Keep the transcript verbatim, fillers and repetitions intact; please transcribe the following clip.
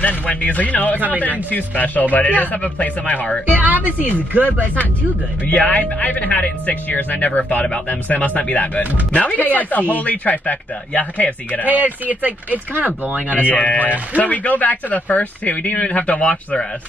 Then Wendy's, you know, it's nothing too special, but it yeah. does have a place in my heart. It obviously is good, but it's not too good. Yeah, I've, I haven't had it in six years, and I never have thought about them, so they must not be that good. Now we get to like the holy trifecta. Yeah, K F C, get out. K F C, it's like, it's kind of boring on a yeah. certain point. So we go back to the first two. We didn't even have to watch the rest.